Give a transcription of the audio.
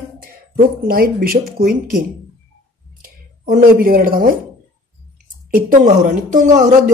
Rook, knight, bishop, queen, king. ඔන්න ඔය පිළිවෙලට තමයි ඉත්තොන් අහුරන්නේ. ඉත්තොන් අහුරද්දි.